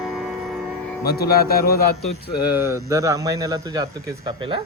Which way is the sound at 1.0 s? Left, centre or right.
Left.